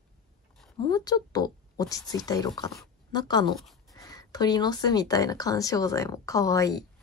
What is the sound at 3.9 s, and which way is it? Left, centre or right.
Speech, centre.